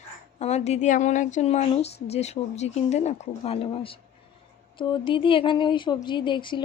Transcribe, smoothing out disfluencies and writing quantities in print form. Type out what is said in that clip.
আমার দিদি এমন একজন মানুষ যে সবজি কিনতে না খুব ভালোবাসে। তো দিদি এখানে ওই সবজি দেখছিল।